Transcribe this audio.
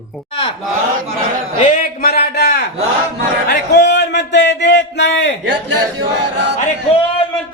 एक मराठा. अरे कोण म्हणतंय देत नाही? अरे कोण म्हणतंय?